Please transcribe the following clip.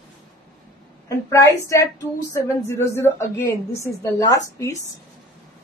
And priced at 2700 again. This is the last piece.